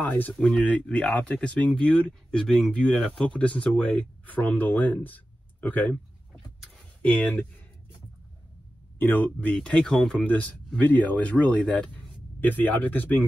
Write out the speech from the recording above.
When the object that's being viewed is being viewed at a focal distance away from the lens, okay? And, you know, the take home from this video is really that if the object that's being